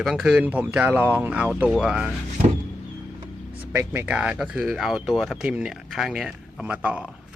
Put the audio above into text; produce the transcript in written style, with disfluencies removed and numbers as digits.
กลางคืนผมจะลองเอาตัวสเปคเมกาก็คือเอาตัวทับทิมเนี่ยข้างเนี้ยเอามาต่อ